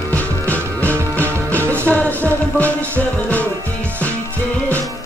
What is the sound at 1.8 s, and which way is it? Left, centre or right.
Music, left.